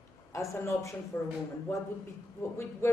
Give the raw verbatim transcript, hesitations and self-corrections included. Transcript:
As an option for a woman? What would be, what would, where